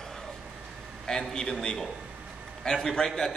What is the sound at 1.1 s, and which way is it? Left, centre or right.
Speech, centre.